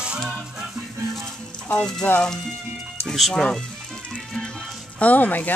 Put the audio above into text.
Of the. You can smell it. Oh my God.